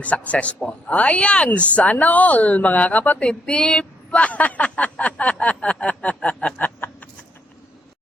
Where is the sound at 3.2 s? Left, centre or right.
Centre.